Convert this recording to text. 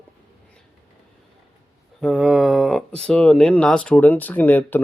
So నేను నా స్టూడెంట్స్కి నేర్పుతున్నాను.